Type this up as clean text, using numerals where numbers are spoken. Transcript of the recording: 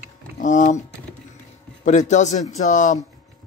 But it doesn't.